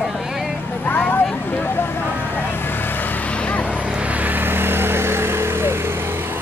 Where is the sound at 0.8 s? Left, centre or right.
Left.